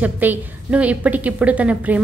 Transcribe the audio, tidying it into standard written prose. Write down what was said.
చెప్తే నువ్వు ఇప్పటికిప్పుడు తన ప్రేమ.